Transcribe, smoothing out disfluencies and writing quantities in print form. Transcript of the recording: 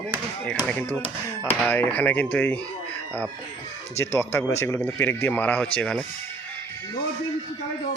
এখানে কিন্তু এই যে তক্তাগুলো সেগুলো কিন্তু পেরেক দিয়ে মারা হচ্ছে এখানে।